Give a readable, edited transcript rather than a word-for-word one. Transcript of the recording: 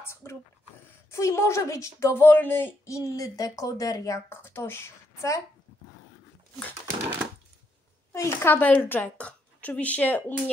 Twój może być dowolny inny dekoder, jak ktoś chce. No i kabel jack. Oczywiście u mnie.